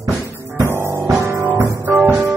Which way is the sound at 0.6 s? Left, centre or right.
Right.